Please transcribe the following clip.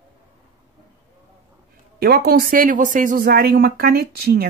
Eu aconselho vocês usarem uma canetinha,